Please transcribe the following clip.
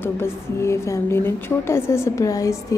तो बस ये फैमिली ने छोटा सा सरप्राइज़ दिया।